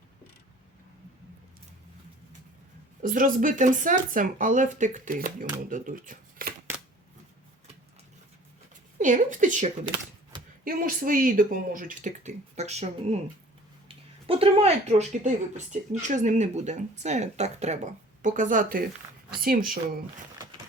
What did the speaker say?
З розбитим серцем, але втекти йому дадуть. Ні, він втече кудись. Йому ж свої допоможуть втекти. Так що, ну, потримають трошки та й випустять. Нічого з ним не буде. Це так треба. Показати всім, що.